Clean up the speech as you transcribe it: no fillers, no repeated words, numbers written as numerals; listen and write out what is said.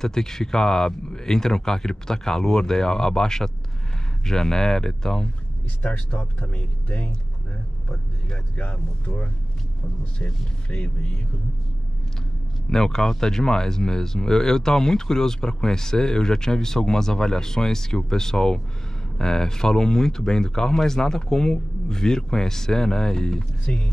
Ter que ficar. Entra no carro, aquele puta calor, daí abaixa a janela e tal. Start Stop também ele tem, né? Pode desligar e desligar o motor quando você freia o veículo. Não, o carro tá demais mesmo. Eu tava muito curioso para conhecer, eu já tinha visto algumas avaliações que o pessoal falou muito bem do carro, mas nada como vir conhecer, né? E Sim.